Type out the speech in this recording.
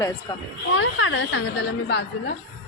का? कोण काढायला सांगितलेलं मी बाजूला?